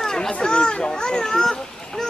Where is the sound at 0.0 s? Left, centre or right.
Centre.